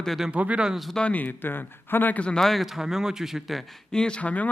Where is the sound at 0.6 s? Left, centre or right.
Centre.